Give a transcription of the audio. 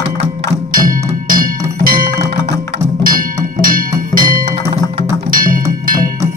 (no speech)